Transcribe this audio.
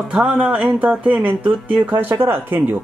ターナーエンターテイメントっていう会社から権利を